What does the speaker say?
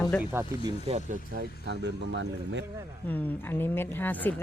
ถ้าที่ดินแคบจะใช้ทางเดินประมาณ1 เมตร อันนี้เมตร50